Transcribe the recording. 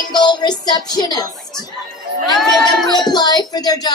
Single receptionist and made them reapply for their job.